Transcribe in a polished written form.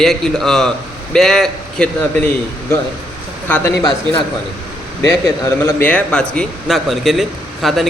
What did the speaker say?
2 kilo, બે ખેત પેલી ખાતરની બાચકી નાખવાની. બે ખેત, મતલબ બે બાચકી નાખવાની. કેટલી ખાતરની?